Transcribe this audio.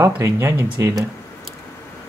Даты и дня недели.